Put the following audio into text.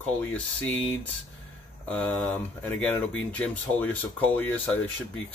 Coleus Seeds. And again, it'll be Jim's Holiest of Coleus. I should be